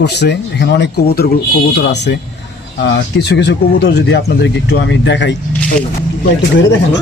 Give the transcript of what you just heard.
করছে, এখানে অনেক কবুতর আছে। কিছু কিছু কবুতর যদি আপনাদেরকে একটু আমি দেখাই, একটু ধরে দেখেন।